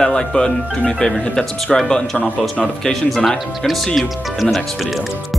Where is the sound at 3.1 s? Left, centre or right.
Centre.